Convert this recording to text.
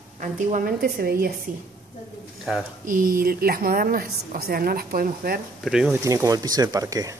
Antiguamente se veía así. Claro. Y las modernas, o sea, no las podemos ver. Pero vimos que tienen como el piso de parqué.